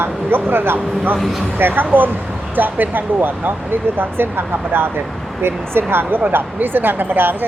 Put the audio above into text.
ยกระดับเนาะแต่ข้างบนจะเป็นทางด่วนเนาะอันนี้คือทางเส้นทางธรรมดาแต่เป็นเส้นทางยกระดับนี่เส้นทางธรรมดาไม่ใช่